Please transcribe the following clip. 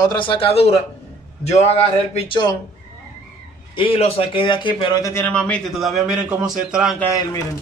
Otra sacadura, yo agarré el pichón y lo saqué de aquí, pero este tiene mamita y todavía miren cómo se tranca él, miren.